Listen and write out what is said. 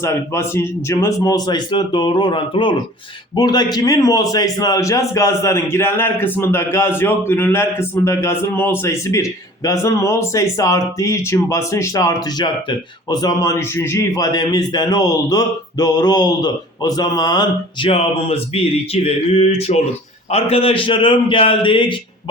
Sabit basıncımız mol sayısıyla doğru orantılı olur. Burada kimin mol sayısını alacağız? Gazların. Girenler kısmında gaz yok. Ürünler kısmında gazın mol sayısı 1. Gazın mol sayısı arttığı için basınç da artacaktır. O zaman üçüncü ifademiz de ne oldu? Doğru oldu. O zaman cevabımız 1, 2 ve 3 olur. Arkadaşlarım geldik.